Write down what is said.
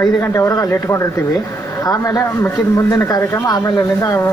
5 ಗಂಟೆವರೆಗೂ ಅಲ್ಲಿ ಇಟ್ಕೊಂಡಿರ್ತೀವಿ. ಆಮೇಲೆ ಮಿಕ್ಕಿದ ಮುಂದಿನ ಕಾರ್ಯಕ್ರಮ ಆಮೇಲೆ ಅಲ್ಲಿಂದ.